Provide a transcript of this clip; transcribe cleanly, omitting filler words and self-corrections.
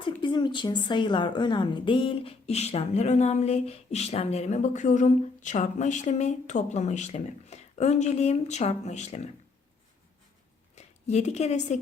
Artık bizim için sayılar önemli değil, işlemler önemli. İşlemlerime bakıyorum. Çarpma işlemi, toplama işlemi. Önceliğim çarpma işlemi. 7 kere 8.